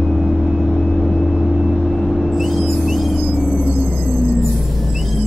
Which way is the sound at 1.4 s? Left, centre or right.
Centre.